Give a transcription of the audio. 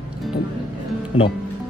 കണ്ടോ?